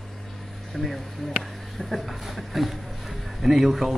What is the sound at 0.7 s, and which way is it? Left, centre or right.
A man's voice, centre.